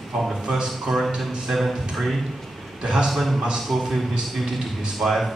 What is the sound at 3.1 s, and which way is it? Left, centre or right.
A man's voice, centre.